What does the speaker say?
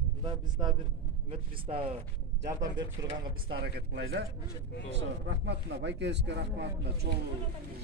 Мында биз дагы бир эметип, биз дагы жардам берип турганга биз да аракет кылайлы. Ошо, рахмат, мына байкебизге рахмат, мына чогуу.